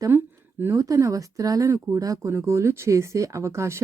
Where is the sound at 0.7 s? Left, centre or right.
Right.